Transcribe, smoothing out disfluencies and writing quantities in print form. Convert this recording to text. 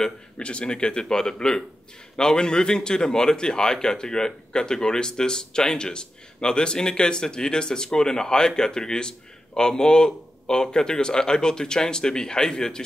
Which is indicated by the blue. Now, when moving to the moderately high categories, this changes. Now, this indicates that leaders that scored in the higher categories are able to change their behavior to